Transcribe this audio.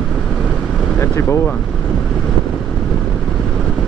Gente boa.